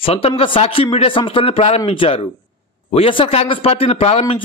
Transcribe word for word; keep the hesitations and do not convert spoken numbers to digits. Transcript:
సొంతంగా సాక్షి మీడియా సంస్థలను ప్రారంభించారు. వైఎస్ఆర్ కాంగ్రెస్ పార్టీని ప్రారంభించి.